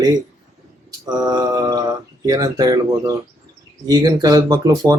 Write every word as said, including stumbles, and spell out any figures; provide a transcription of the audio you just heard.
ಆ, ಏನಂತ ಹೇಳ್ಬೋದು, ಈಗಿನ ಕಾಲದ ಮಕ್ಕಳು ಫೋನ್.